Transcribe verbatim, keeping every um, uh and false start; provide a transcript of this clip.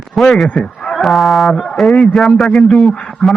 হয়ে গেছে। আর এই জ্যামটা কিন্তু মানে।